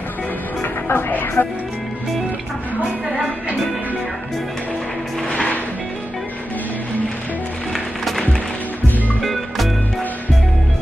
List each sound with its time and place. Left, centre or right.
0.6 s music: left
7.7 s music: centre